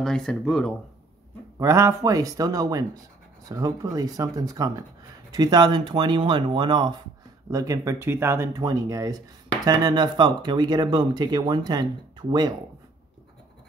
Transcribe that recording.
Nice and brutal. We're halfway, still no wins. So hopefully something's coming. 2021, one off. Looking for 2020, guys. 10 and a 4. Can we get a boom? Ticket 110. 12.